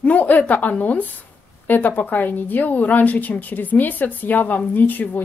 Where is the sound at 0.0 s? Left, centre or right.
Left.